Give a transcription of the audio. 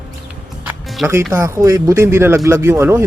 Nakita ko eh, buti hindi nalaglag yung ano,